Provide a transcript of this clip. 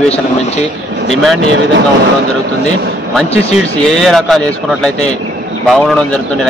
గురించి డిమాండ్ ఏ విధంగా ఉండడం జరుగుతుంది, మంచి సీడ్స్ ఏ ఏ రకాలు వేసుకున్నట్లయితే బాగుండడం జరుగుతుంది.